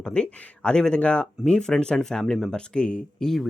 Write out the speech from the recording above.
ఉంటుంది. అదేవిధంగా మీ friends and family మెంబర్స్కి ఈ